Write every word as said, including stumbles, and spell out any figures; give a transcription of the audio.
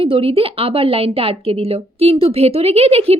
দড়ি দিয়ে আবার লাইনটা আটকে দিল। কিন্তু ভেতরে গিয়ে দেখি।